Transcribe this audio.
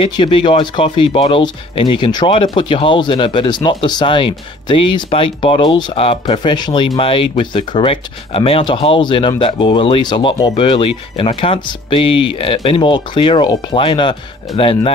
Get your big iced coffee bottles and you can try to put your holes in it, but it's not the same. These bait bottles are professionally made with the correct amount of holes in them that will release a lot more berley, and I can't be any more clearer or plainer than that.